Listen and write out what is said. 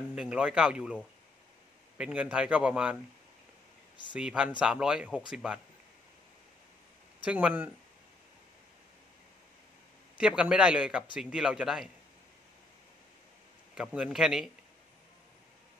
109 ยูโร เป็นเงินไทยก็ประมาณ 4,360 บาท ซึ่งมันเทียบกันไม่ได้เลยกับสิ่งที่เราจะได้ กับเงินแค่นี้